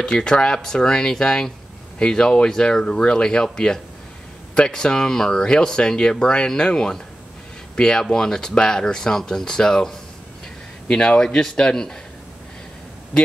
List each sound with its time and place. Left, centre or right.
0.0 s speech: centre